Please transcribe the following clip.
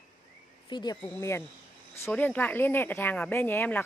Phi điệp vùng miền. Số điện thoại liên hệ đặt hàng ở bên nhà em là.